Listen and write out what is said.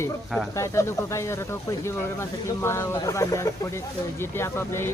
काय तर लोक काय रथावर पैसे वगैरे बांधतात, ते माळ वगैरे बांधल्या पुढे जे ते आपापल्या.